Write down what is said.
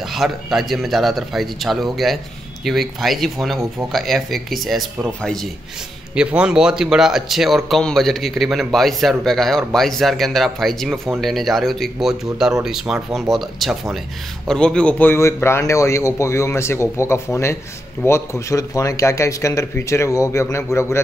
हर राज्य में ज़्यादातर 5G चालू हो गया है। ये एक 5G phone है ओप्पो का F21s Pro 5G। ये फ़ोन बहुत ही बड़ा अच्छे और कम बजट की, करीबन 22,000 रुपये का है। और 22,000 के अंदर आप 5G में फ़ोन लेने जा रहे हो तो एक बहुत ज़ोरदार और स्मार्टफोन बहुत अच्छा फ़ोन है। और वो भी ओप्पो वीवो एक ब्रांड है और ये ओप्पो वीवो में से एक ओप्पो का फ़ोन है, बहुत खूबसूरत फ़ोन है। क्या क्या इसके अंदर फीचर है वो भी अपने पूरा पूरा।